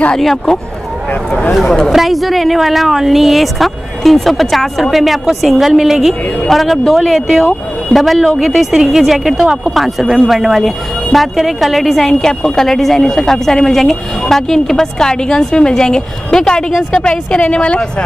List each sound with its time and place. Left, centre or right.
0.2 s a woman's voice: centre; by 18.0 s left